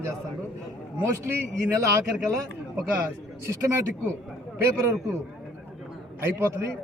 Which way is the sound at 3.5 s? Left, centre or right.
Right.